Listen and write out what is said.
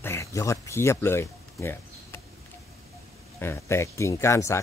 แตกยอดเพียบเลยเนี่ย แตกกิ่งก้านสา